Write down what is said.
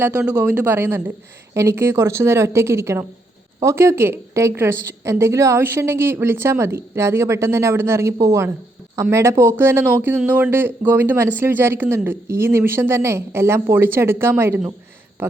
ഇല്ലാത്തതുകൊണ്ട് ഗോവിന്ദ് പറയുന്നുണ്ട്, എനിക്ക് കുറച്ചു നേരം ഒറ്റയ്ക്ക് ഇരിക്കണം. Okay okay, take rest. എന്തെങ്കിലും ആവശ്യമുണ്ടെങ്കിൽ വിളിച്ചാൽ മതി. രാധിക പെട്ടെന്ന് തന്നെ അവിടെ നിന്ന് ഇറങ്ങി പോവുകയാണ്. അമ്മയുടെ പോക്ക് തന്നെ നോക്കി നിന്നുകൊണ്ട് ഗോവിന്ദ് മനസ്സിൽ വിചാരിക്കുന്നുണ്ട്, ഈ നിമിഷം തന്നെ എല്ലാം പൊളിച്ചെടുക്കാമായിരുന്നു.